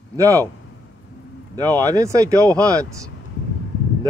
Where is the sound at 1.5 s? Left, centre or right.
Centre.